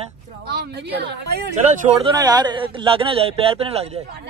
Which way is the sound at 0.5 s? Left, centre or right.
Right.